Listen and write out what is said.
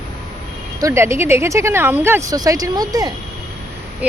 তোর ড্যাডিকে দেখেছে এখানে আম গাছ সোসাইটির মধ্যে? এই।